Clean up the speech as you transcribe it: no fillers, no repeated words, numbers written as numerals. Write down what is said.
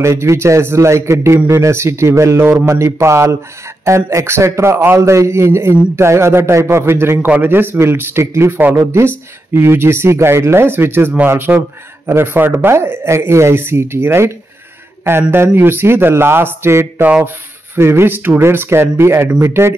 Which is like a deemed university, Vellore, Manipal, and etc. All the other type of engineering colleges will strictly follow this UGC guidelines, which is also referred by AICTE, right? And then you see the last date of which students can be admitted.